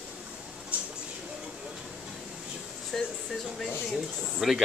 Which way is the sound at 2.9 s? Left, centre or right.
Centre.